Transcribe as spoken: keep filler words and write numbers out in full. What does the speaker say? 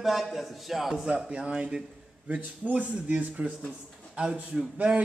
Back, there's a shower up behind it, which forces these crystals out through very